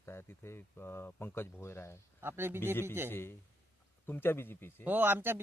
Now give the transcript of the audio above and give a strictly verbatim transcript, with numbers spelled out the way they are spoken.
आहे तिथे अ, पंकज भोयर आहे. आपले बीजेपीचे. बीजेपीचे, तुमच्या बीजेपीचे. हो, आमच्या.